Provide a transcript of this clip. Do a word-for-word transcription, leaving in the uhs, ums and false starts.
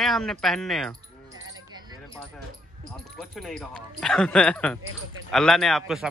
हमने पहनने हैं। मेरे पास है, अब कुछ नहीं रहा। अल्लाह ने आपको सब।